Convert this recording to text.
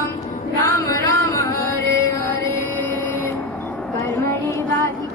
Rama Rama, Hare Hare. कर्मण्येवाधिकारस्ते।